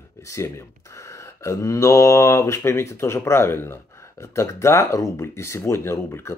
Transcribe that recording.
семьям. Но вы же поймите тоже правильно. Тогда рубль и сегодня рубль,